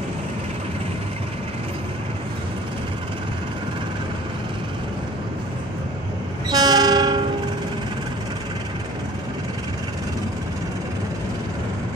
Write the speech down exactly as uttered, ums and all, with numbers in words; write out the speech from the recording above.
(no speech)